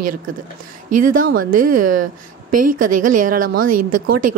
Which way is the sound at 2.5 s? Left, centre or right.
Right.